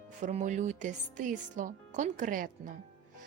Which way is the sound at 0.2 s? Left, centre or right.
Right.